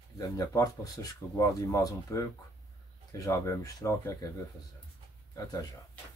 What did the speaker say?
E da minha parte, vocês que aguardem mais um pouco, que eu já vou mostrar o que é que eu vou fazer. Até já.